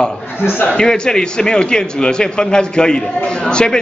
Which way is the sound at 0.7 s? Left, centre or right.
Centre.